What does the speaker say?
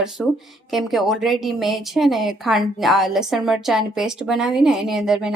કરશું, કેમ કે ઓલરેડી મેં છે ને ખાંડ, આ લસણ મરચાંની પેસ્ટ બનાવીને એની અંદર મેં.